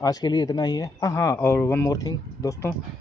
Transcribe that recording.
आज के लिए इतना ही है। हाँ, और one more thing दोस्तों।